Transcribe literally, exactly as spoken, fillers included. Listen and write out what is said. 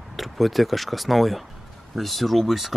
Truputį kažkas naujo. Visi rūbai.